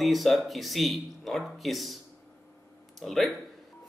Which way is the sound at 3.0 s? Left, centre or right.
Centre.